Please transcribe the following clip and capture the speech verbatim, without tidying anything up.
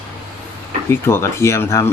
พริกถั่วกระเทียมทำ